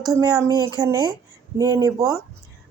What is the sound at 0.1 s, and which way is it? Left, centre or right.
Speech, centre.